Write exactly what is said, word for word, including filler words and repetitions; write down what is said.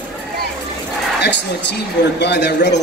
Excellent teamwork by that Red.